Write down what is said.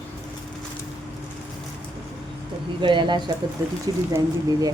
तर ही गळ्याला अशा पद्धतीची डिझाईन दिलेली आहे.